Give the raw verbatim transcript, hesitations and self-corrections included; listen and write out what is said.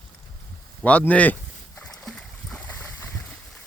Ładny!